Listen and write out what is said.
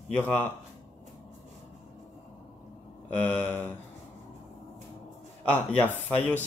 Il y aura... Ah, il y a Faye aussi.